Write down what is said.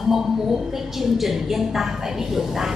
Mong muốn cái chương trình Dân ta phải biết luật ta.